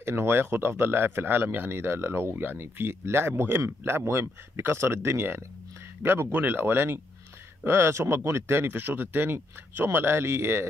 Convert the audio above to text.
ان هو ياخد أفضل لاعب في العالم، يعني ده لو يعني في لاعب مهم، لاعب مهم بيكسر الدنيا يعني. جاب الجون الأولاني، ثم الجون الثاني في الشوط الثاني، ثم الأهلي.